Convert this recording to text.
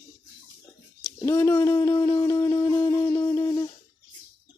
No, no, no, no, no, no, no, no, no, no, no, no.